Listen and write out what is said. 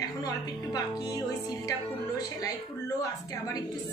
এখন অল্প একটু বাকি, ওই সিলটা খুললো, সেলাই খুললো, আজকে আবার একটু।